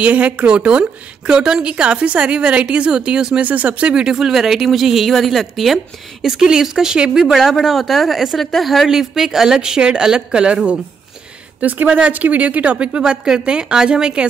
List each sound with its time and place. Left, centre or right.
0.0 s a woman's voice: right
3.4 s speech: right
11.6 s a woman's voice: right; by 14.2 s centre